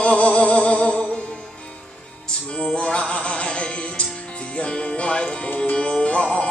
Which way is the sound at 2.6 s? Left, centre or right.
Left.